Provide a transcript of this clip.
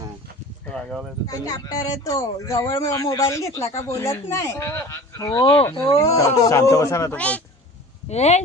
रागावलाय तो. चॅप्टर आहे तो. जवळ मोबाईल घेतला का बोलत नाही. हो. शांत बसा ना तो बोल. ए.